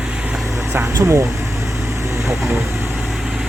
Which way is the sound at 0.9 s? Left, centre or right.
Right.